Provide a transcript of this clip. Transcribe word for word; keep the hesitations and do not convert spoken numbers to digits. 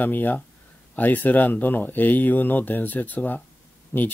やアイスランドの英雄の伝説は、日。